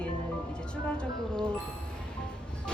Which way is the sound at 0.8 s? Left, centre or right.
Centre.